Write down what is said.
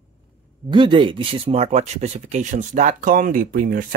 Good day, this is smartwatchspecifications.com, the premier